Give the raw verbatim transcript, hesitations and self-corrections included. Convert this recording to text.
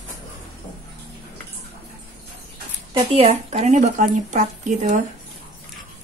Hati-hati ya, karena ini bakal nyiprat gitu.